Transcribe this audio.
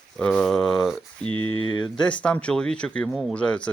І десь там чоловічок йому вже це.